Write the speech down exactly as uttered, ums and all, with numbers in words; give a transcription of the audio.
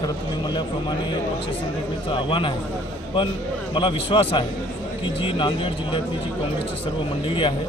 खरं तुम्ही म्हणल्याप्रमाणे पक्ष संघटनेचं आव्हान आहे, पण मला विश्वास आहे की जी नांदेड जिल्ह्यातली जी काँग्रेसची सर्व मंडळी आहे.